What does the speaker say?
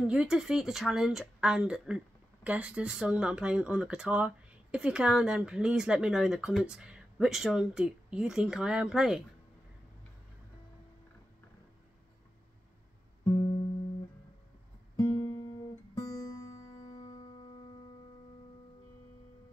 You defeat the challenge and guess this song that I'm playing on the guitar. If you can, then please let me know in the comments which song do you think I am playing.